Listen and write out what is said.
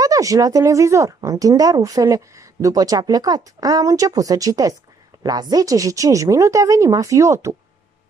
A dat și la televizor, întindea rufele. După ce a plecat, am început să citesc. La 10:05 a venit mafiotul.